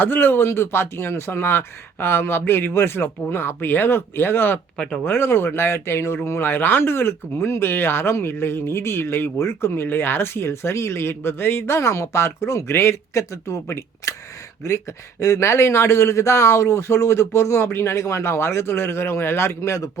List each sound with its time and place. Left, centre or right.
0.0 s speech: left
15.2 s speech: left